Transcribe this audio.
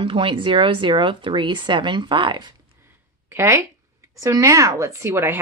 1.00375. Okay, so now let's see what I